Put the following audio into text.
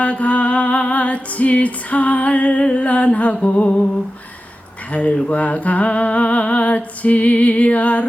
같이 찬란하고 달과 같이.